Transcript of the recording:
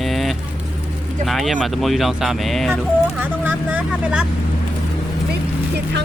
နားရက်မှာသမောယူတောင်းစားမယ်လို့ ถ้าโทรหาต้องรับนะ ถ้าไม่รับ ไม่ผิดทาง။